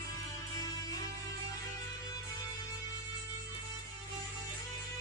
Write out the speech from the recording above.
(no speech)